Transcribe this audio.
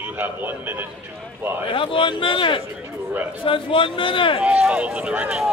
You have 1 minute to comply. I have 1 minute. Subject to arrest. Says 1 minute. Please follow the directions.